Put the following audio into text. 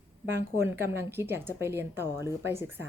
บางคนกำลังคิดอยากจะไปเรียนต่อหรือไปศึกษา